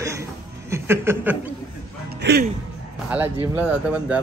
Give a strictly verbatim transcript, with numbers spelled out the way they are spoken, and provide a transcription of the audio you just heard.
आला जिमला जातो पण जरा.